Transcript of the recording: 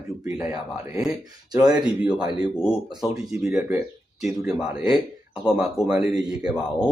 ပြုပေးလိုက်ရပါတယ်ကျွန်တော်ရဲ့ဒီဗီဒီယိုဖိုင်လေးကိုအဆုံးထိကြည့်ပေးတဲ့အတွက်ကျေးဇူးတင်ပါတယ်အပေါ်မှာ comment လေးတွေရေးခဲ့ပါဦး။